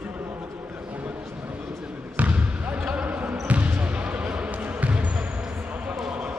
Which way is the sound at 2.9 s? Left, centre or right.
Right.